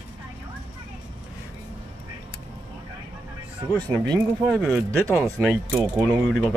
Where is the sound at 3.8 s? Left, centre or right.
Centre.